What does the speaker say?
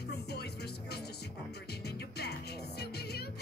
From boys versus girls to Super Bird and Ninja Bash. Superhero.